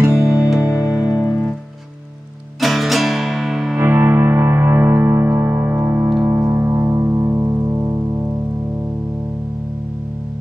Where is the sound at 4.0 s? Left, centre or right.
Right.